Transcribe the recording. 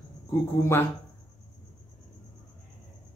Kukuma.